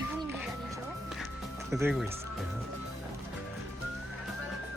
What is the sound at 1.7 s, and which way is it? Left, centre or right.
Speech, centre.